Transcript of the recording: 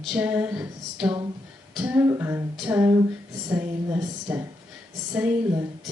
Chair, stomp, toe and toe, sailor step, sailor.